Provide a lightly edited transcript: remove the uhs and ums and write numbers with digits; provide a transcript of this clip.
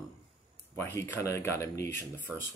Why he kind of got amnesia in the first